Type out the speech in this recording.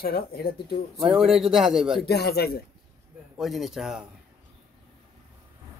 এটা একটু মানে ওইটা একটু দেখা যায়, দেখা যায় যে ওই জিনিসটা। হ্যাঁ।